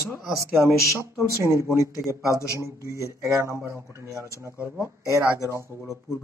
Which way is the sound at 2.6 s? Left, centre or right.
Right.